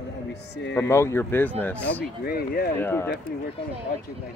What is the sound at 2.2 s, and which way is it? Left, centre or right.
Speech, left.